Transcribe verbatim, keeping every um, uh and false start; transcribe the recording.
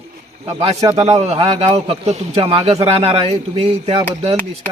का बादशाह तलाव हा गाव फक्त तुमच्या मागच राहणार आहे. तुम्ही त्याबद्दल निष्काळजी.